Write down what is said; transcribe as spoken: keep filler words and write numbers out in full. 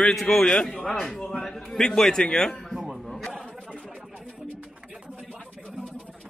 Ready to go, yeah? Big boy thing, yeah? Come on now.